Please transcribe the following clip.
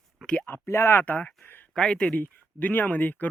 की आपल्याला आता काहीतरी दुनियामध्ये करू.